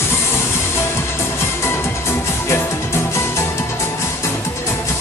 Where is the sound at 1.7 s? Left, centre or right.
Left.